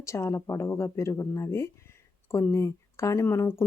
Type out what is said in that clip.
చాలా పొడవుగా పెరుగున్నవి కొన్ని. కానీ మనం.